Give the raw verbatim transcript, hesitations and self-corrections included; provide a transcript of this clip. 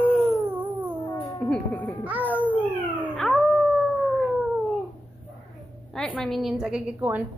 All right, my minions, I gotta get going.